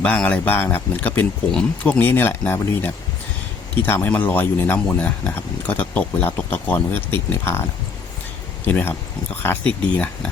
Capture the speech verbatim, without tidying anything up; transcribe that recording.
บ้างอะไรบ้างนะครับ มันก็เป็นผงพวกนี้เนี่ยแหละนะมันนี่นะ ที่ทำให้มันลอยอยู่ในน้ำมนต์นะนะครับ ก็จะตกเวลาตกตะกอนมันก็จะติดในพาน เห็นไหมครับก็คลาสสิกดีนะนะ